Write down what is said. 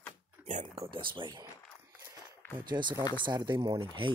And go this way. But just another Saturday morning. Hey.